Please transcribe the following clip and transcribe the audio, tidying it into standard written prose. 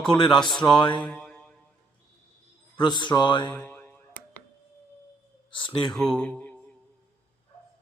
সকলের আশ্রয়, প্রশ্রয়, স্নেহ।